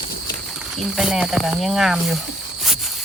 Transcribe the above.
กินไปแน่แต่ก็ยังงามอยู่